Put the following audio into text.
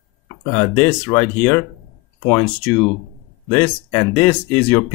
This right here points to this, and this is your